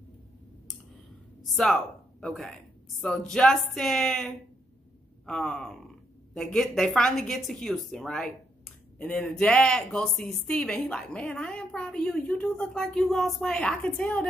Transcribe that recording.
So, okay. So Justin, they finally get to Houston, right? And then the dad goes see Steven. He like, man, I am proud of you. You do look like you lost weight. I can tell.